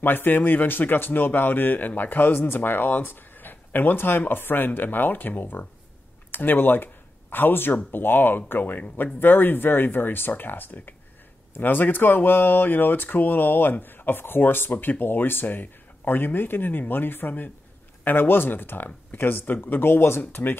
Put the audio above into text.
My family eventually got to know about it, and my cousins and my aunts. And one time a friend and my aunt came over, and they were like, "How's your blog going?" Like very, very, very sarcastic. And I was like, "It's going well, you know, it's cool and all." And of course, what people always say, "Are you making any money from it?" And I wasn't at the time, because the goal wasn't to make